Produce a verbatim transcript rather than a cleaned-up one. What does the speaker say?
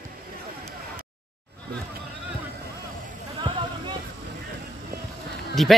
Di